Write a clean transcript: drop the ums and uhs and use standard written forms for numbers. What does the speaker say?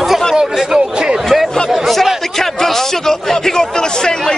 Fuck wrong this little kid, man. Shout out to Cap Gun Sugar. He gonna feel the same way.